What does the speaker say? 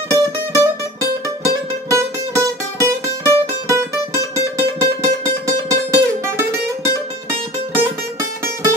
(no speech)